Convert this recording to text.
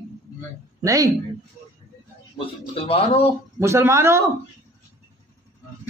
नहीं। मुसलमान हो? मुसलमान हो?